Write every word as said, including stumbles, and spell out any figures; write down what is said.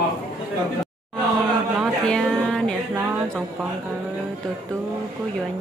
Nó thia nè lo dòng con cái tụ tu cô.